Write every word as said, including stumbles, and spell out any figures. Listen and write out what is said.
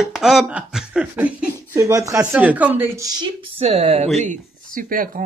Hop, c'est votre Ils sont assiette. Comme des chips. euh, Oui. Oui, super grands.